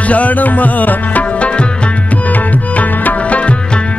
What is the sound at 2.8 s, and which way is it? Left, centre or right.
Music, left.